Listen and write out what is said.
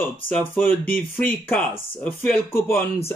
For the free cars, fuel coupons.